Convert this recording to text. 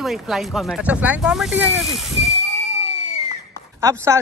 वही flying comet. अच्छा, flying comet ही है ये भी। अब।